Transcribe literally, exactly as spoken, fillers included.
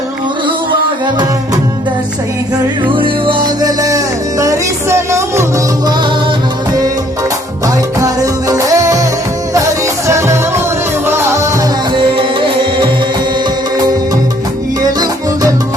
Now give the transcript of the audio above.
உருவாகல, தசைகள் உருவாகல, தரிசனம் உருவானதே. தாய் கருவிலே தரிசனம் உருவானதே. எலும்புகள்.